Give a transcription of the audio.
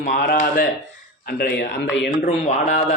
மாறாத அந்த என்றும் வாடாத.